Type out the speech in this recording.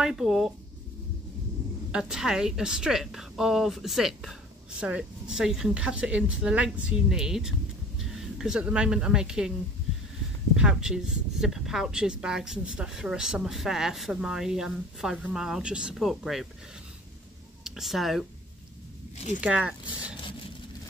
I bought a strip of zip, so you can cut it into the lengths you need, because at the moment I'm making pouches, zipper pouches, bags and stuff for a summer fair for my fibromyalgia support group. So you get